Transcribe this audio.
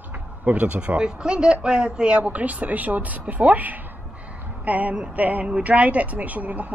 What have we done so far? We've cleaned it with the elbow grease that we showed before. Then we dried it to make sure there was nothing.